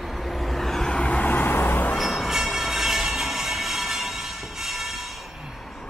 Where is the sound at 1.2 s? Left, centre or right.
Left.